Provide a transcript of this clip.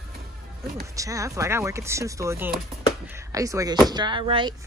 Ooh, child, I feel like I work at the shoe store again. I used to work at Stride Rite.